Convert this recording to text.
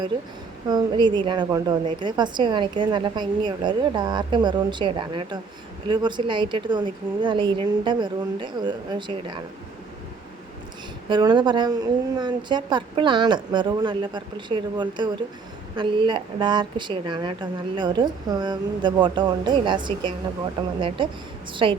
ഒരു രീതിയിലാണ് കൊണ്ടുവന്നേക്കുന്നത്. ഫസ്റ്റ് കാണിക്കുന്നത് നല്ല ഭംഗിയുള്ളൊരു ഡാർക്ക് മെറൂൺ ഷെയ്ഡാണ് കേട്ടോ. അതിൽ കുറച്ച് ലൈറ്റായിട്ട് തോന്നിക്കുന്നത് നല്ല ഇരുണ്ട മെറൂണിന്റെ ഒരു ഷെയ്ഡാണ്. മെറൂണെന്ന് പറയാമെന്ന് വെച്ചാൽ പർപ്പിളാണ്, മെറൂണല്ല, പർപ്പിൾ ഷെയ്ഡ് പോലത്തെ ഒരു നല്ല ഡാർക്ക് ഷെയ്ഡാണ് കേട്ടോ. നല്ലൊരു ഇത് ബോട്ടം ഉണ്ട്, ഇലാസ്റ്റിക്കാണ് ബോട്ടം വന്നിട്ട് സ്ട്രൈറ്റ്.